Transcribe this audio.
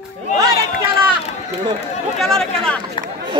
ওরে খেলা, খেলা রে খেলা।